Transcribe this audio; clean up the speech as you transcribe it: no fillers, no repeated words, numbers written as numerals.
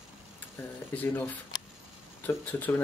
is enough to